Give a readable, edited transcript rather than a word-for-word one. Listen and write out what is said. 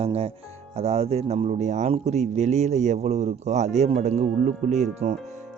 அதாவது நம்மளுடைய ஆண்குறி வெளியில் எவ்வளோ இருக்கோ அதே மடங்கு உள்ளுக்குள்ளேயும் இருக்கும்.